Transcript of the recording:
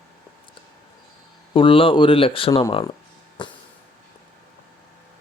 ഉള്ള ഒരു ലക്ഷണമാണ്.